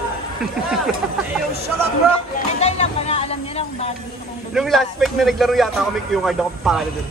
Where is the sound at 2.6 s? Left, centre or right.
Left.